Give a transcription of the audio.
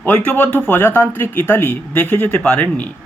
ঐক্যবদ্ধ প্রজাতান্ত্রিক ইতালি দেখে যেতে পারেননি।